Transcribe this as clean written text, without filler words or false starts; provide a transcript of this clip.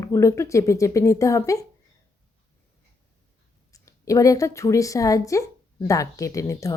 গুলো একটু চেপে চেপে নিতে হবে। এবারে একটা ছুরির সাহায্যে দাগ কেটে নিতে হবে।